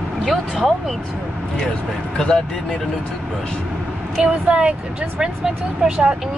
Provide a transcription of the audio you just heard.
You told me to. Yes, baby, because I did need a new toothbrush. He was like, just rinse my toothbrush out and